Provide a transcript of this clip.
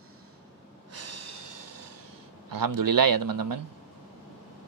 Alhamdulillah ya teman-teman.